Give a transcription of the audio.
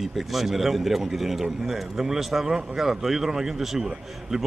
Οι παίκτες σήμερα δεν τρέχουν και δεν ιδρώνουν. Ναι, δεν μου λες, Σταύρο, καλά, το ίδρωμα γίνεται σίγουρα. Λοιπόν,